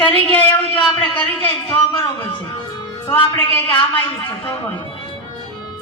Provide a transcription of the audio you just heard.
કરી ગયા એવું જો આપણે કરી જાય ને તો બરોબર છે, તો આપણે કહીએ કે આમાં ઈ છે તો બરોબર.